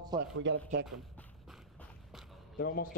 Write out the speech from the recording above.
Left. We gotta protect them. They're almost.